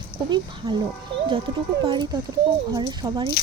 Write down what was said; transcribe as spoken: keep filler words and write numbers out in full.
খুবই ভালো। যতটুকু পারি ততটুকু ঘরে সবারই।